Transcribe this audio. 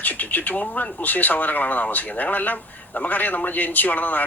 ചുറ്റും മുഴുവൻ മുസ്ലിം സഹോദരങ്ങളാണ് താമസിക്കുന്നത്. ഞങ്ങളെല്ലാം നമുക്കറിയാം, നമ്മൾ ജനിച്ചു വളർന്ന നാട്.